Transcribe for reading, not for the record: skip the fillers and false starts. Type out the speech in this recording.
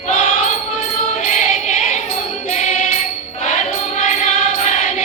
ಹೋಗುವುದು ಹೇಗೆ ಮುಂದೆ ಪದುಮನಾಭನೇ.